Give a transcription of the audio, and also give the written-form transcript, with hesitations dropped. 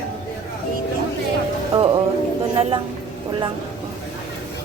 Oo, ito na lang. Ito lang.